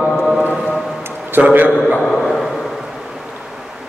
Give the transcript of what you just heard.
சில பேர் இருக்கா.